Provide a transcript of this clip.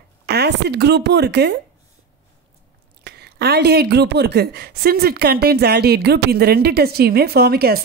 Acid குரூப்பும் இருக்குது, aldehyde குரூப்பும் இருக்குது. Since it contains aldehyde group, இந்த ரெண்டு டெஸ்ட்டையுமே ஃபார்மிக் ஆசிட்.